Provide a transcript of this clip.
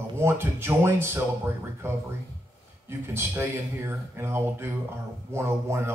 Want to join Celebrate Recovery, you can stay in here and I will do our 101 and